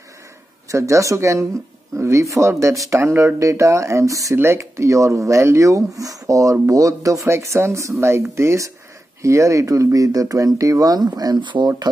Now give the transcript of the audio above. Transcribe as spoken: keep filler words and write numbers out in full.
So just you can refer that standard data and select your value for both the fractions like this. Here it will be the twenty-one and four.